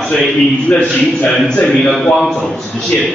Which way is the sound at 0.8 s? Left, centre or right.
Left.